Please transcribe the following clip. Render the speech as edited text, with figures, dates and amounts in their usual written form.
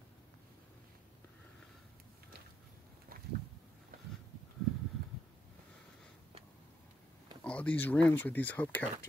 All these rims with these hubcaps.